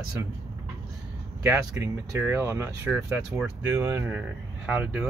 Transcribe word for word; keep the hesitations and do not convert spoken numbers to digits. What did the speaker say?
Some gasketing material. I'm not sure if that's worth doing or how to do